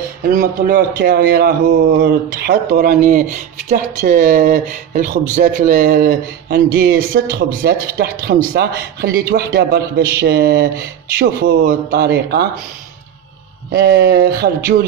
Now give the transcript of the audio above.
المطلوع تاعي راهو تحط، وراني فتحت الخبزات، عندي 6 خبزات، فتحت 5، خليت واحدة برك باش تشوفوا الطريقة. خرجوا.